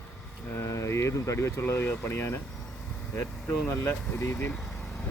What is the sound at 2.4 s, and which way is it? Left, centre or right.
Air conditioning, centre.